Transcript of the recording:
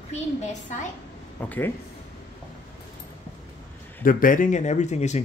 Queen bed size. Okay. The bedding and everything is.